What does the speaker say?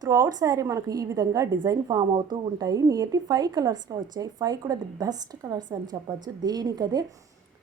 Through out sari మనకు ఈ విధంగా డిజైన్ ఫామ్ అవుతూ ఉంటాయి. నియర్లీ 5 కలర్స్లో వచ్చాయి. 5 కూడా the best colours అని చెప్పొచ్చు. దేనికదే.